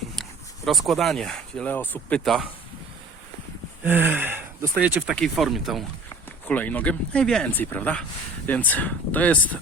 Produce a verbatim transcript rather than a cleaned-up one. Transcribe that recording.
Rozkładanie. Wiele osób pyta. Ech, Dostajecie w takiej formie tą hulajnogę. Najwięcej, prawda? Więc to jest.